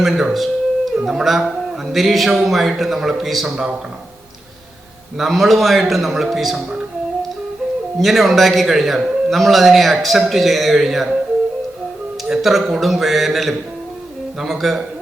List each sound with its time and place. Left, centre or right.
0.0 s a man's voice: centre
3.5 s speech: centre
5.1 s a man's voice: centre
7.9 s a man's voice: centre
12.3 s a man's voice: centre